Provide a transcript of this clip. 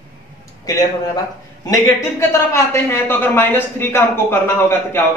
Clear हो रहा है बात? नेगेटिव के तरफ आते हैं तो अगर -3 का हमको करना होगा तो क्या होगा?